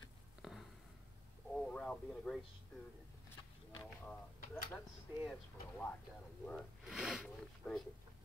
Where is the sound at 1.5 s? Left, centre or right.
Centre.